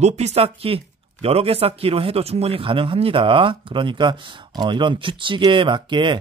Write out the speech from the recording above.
높이 쌓기, 여러 개 쌓기로 해도 충분히 가능합니다. 그러니까 이런 규칙에 맞게.